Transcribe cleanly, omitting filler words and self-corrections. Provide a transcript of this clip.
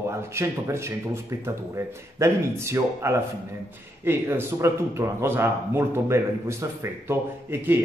Al 100% lo spettatore, dall'inizio alla fine. E soprattutto una cosa molto bella di questo effetto è che